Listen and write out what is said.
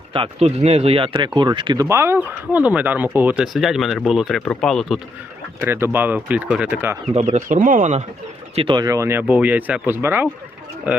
Так, тут знизу я три курочки додав. Ну, думаю, дармо когути сидять, в мене ж було три пропало, тут три додав, клітка вже така добре сформована. Ті теж вон, я був яйце позбирав.